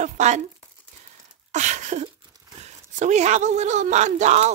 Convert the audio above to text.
Fun. So we have a little mandala.